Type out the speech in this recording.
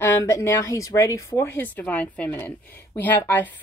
But now he's ready for his divine feminine. We have I